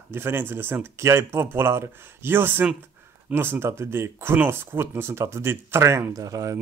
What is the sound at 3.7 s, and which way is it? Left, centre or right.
Speech, right.